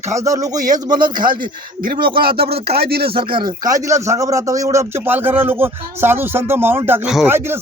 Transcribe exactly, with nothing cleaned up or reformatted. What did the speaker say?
खासदार लोक हेच म्हणत खायला दे- गरीब लोकांना आतापर्यंत काय दिलं सरकारनं? काय दिलं सांगा बरं. आता एवढे आमचे पालघरला लोक साधू संत मारून टाकले, काय दिलं?